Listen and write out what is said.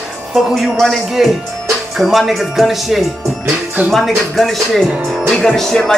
Fuck who you run and get. Cause my niggas gonna shit. Cause my niggas gonna shit. We gonna shit like.